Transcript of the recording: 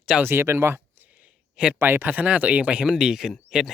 เจ้าสิเฮ็ดแม่นบ่ เฮ็ดไปพัฒนาตัวเองไปให้มันดีขึ้นเฮ็ด